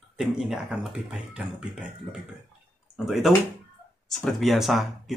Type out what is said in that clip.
Tim ini akan lebih baik dan lebih baik, lebih baik. Untuk itu, seperti biasa,